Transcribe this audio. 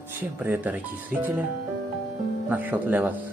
Всем привет, дорогие зрители! Нашел для вас.